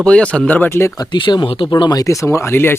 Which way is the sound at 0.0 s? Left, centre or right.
Centre.